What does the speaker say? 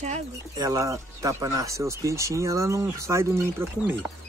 Ela tá para nascer os pintinhos, ela não sai do ninho para comer.